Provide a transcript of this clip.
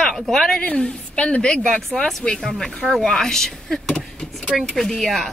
Oh, glad I didn't spend the big bucks last week on my car wash. Spring for the